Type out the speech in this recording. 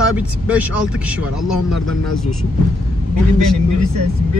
Sabit 5-6 kişi var. Allah onlardan razı olsun. Biri benim, biri sensin, biri